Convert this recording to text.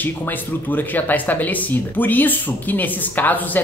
Com uma estrutura que já está estabelecida. Por isso que nesses casos é